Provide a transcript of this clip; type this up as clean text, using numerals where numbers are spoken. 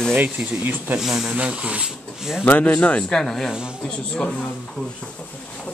In the 80s, it used to take 999 calls. Yeah? 999? Scanner, yeah. No, this is Scotland Yard recording.